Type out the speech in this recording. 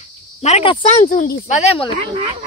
Marca Samsung, dice. Va, démosle, pues.